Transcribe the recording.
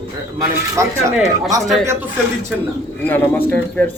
মানে বাচ্চা। Master pair তো সেল দিচ্ছেন না? না না, মাস্টার পেয়ার।